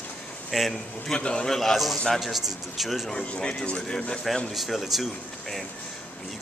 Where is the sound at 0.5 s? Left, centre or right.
Centre.